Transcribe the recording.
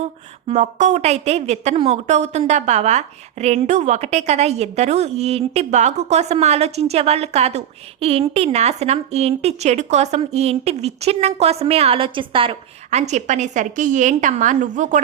మొక్క ఒకటైతే విత్తనం ఒకటి అవుతుందా బావా? రెండు ఒకటే కదా. ఇద్దరూ ఈ ఇంటి బాగు కోసం ఆలోచించే వాళ్ళు కాదు, ఈ ఇంటి నాశనం, ఈ ఇంటి చెడు కోసం, ఈ ఇంటి విచ్ఛిన్నం కోసమే ఆలోచిస్తారు అని చెప్పనేసరికి, ఏంటమ్మా నువ్వు కూడా